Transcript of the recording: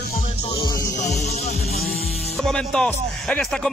Momentos en esta.